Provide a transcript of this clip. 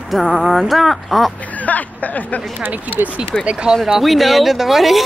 Dun, dun, oh. They're trying to keep it secret. They called it off at the end of the wedding.